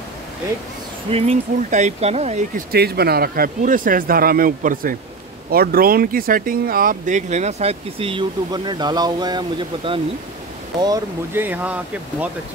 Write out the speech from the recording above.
एक swimming pool type का ना एक स्टेज बना रखा है पूरे सहस्त्रधारा में ऊपर से। और ड्रोन की सेटिंग आप देख लेना, शायद किसी यूट्यूबर ने डाला होगा या मुझे पता नहीं। और मुझे यहाँ आके बहुत अच्छा।